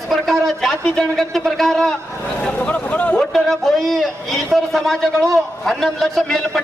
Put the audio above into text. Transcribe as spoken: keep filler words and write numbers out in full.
ಪ್ರಕಾರ, ಜಾತಿ ಜನಗಣತಿ ಪ್ರಕಾರ ಒಡ್ಡರ, ಬೋಯಿ, ಈ ಇತರ ಸಮಾಜಗಳು ಹನ್ನೊಂದು ಲಕ್ಷ ಮೇಲ್ಪಟ್ಟ.